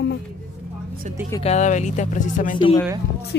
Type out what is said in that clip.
¿Sentís que cada velita es precisamente un bebé? Sí.